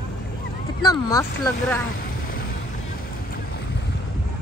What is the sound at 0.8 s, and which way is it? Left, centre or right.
Speech, centre.